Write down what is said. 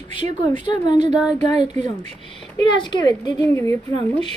Bir şey koymuşlar. Bence daha gayet güzel olmuş. Birazcık evet, dediğim gibi yıpranmış.